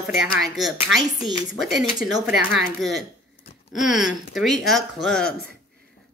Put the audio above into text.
For their high good. Pisces, what they need to know for their high good. Three of Clubs.